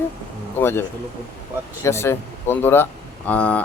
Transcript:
কমে যাবে। ঠিক আছে বন্ধুরা।